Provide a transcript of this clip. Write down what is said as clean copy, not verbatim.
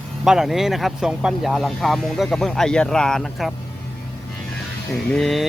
บ้านหลังนี้นะครับทรงปัญญาหลังคามุงด้วยกระเบื้องไอยรานะครับ นี่มี